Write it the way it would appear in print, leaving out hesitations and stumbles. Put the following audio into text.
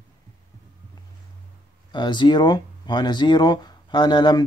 Zero وهنا zero، هنا لامدا.